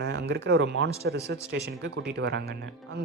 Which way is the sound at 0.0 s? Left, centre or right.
Right.